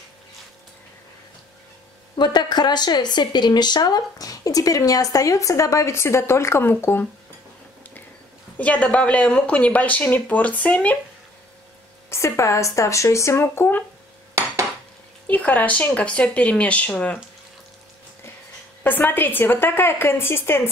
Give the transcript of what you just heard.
Вот так хорошо я все перемешала. И теперь мне остается добавить сюда только муку. Я добавляю муку небольшими порциями. Всыпаю оставшуюся муку и хорошенько все перемешиваю. Посмотрите, вот такая консистенция.